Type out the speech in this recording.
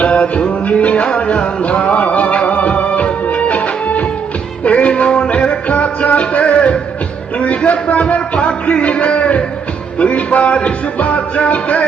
দুনিয়ায় আন্ধার। এই মনের খাঁচাতে তুই যে প্রাণের পাখি রে, তুই পারিস বাঁচাতে।